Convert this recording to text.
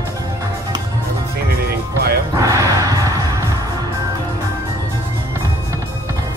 Haven't seen anything fly up.